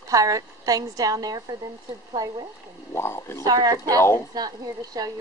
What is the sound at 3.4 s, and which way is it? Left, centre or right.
Speech, right.